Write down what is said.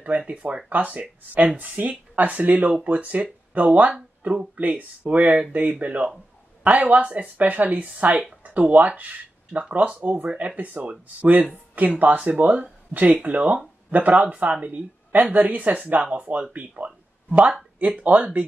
24 cousins and seek, as Lilo puts it, the one true place where they belong. I was especially psyched to watch the crossover episodes with Kim Possible, Jake Long, the Proud Family, and the Recess Gang of all people. But it all